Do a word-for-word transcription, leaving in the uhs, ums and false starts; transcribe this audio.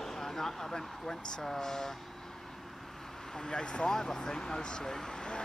And I, I went, went uh, on the A five, I think, mostly.